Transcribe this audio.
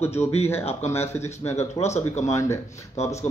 जो भी है आपका मैथ फिजिक्स में अगर थोड़ा सा भी कमांड है तो आप इसको।